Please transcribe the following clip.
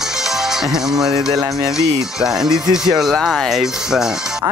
Amore della mia vita, this is your life.